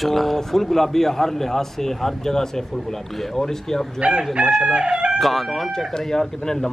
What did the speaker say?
तो फुल गुलाबी है हर लिहाज से, हर जगह से फुल गुलाबी है। और इसकी आप जो है ना ये माशाल्लाह कान चेक करें यार, कितने।